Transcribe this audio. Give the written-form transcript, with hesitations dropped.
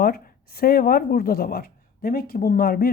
Var. S var, burada da var. Demek ki bunlar bir.